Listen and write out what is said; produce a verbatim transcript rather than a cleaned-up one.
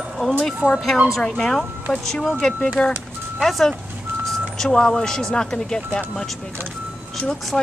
Only four pounds right now, but she will get bigger. As a Chihuahua, she's not gonna get that much bigger. She looks like